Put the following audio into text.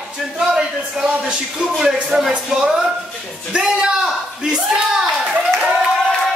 Centralei de Scaladă și Clubul Extreme Explorer, Delia Liscan!